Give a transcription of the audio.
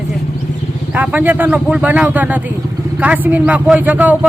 છે. આ પંચોતેરનો પુલ બનાવતા નથી. કાશ્મીરમાં કોઈ જગા ઉપર.